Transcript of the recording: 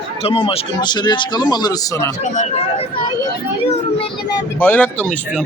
Tamam aşkım, dışarıya çıkalım, alırız sana. Istiyorum elime. Bayrak da mı istiyorsun?